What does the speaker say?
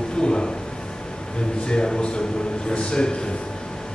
Cultura, 26 agosto del 2017.